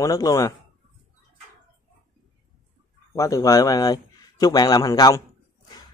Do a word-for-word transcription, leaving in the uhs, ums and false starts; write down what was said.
Có nứt luôn nè. Quá tuyệt vời các bạn ơi. Chúc bạn làm thành công.